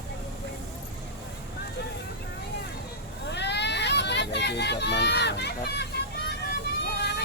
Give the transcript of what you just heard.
อย่ายืนจับมันนะครับ